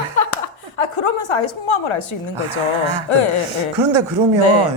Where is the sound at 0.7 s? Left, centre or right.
Left.